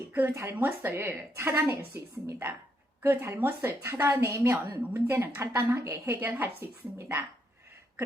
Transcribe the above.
그 잘못을 찾아낼 수 있습니다. 그 잘못을 찾아내면 문제는 간단하게 해결할 수 있습니다.